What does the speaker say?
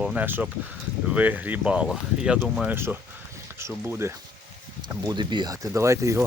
Головне, щоб вигрібало. Я думаю, що буде бігати. Давайте його.